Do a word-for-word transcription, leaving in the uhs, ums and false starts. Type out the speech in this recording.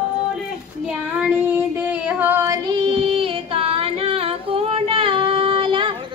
ल्याणी Delhi Kanha कोंडाला।